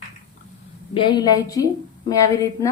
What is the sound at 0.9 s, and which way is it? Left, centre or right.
A woman's voice, centre.